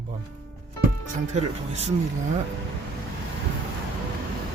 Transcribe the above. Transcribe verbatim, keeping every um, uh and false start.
한번 상태를 보겠습니다.